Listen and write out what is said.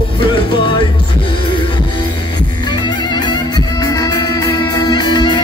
Opevajte.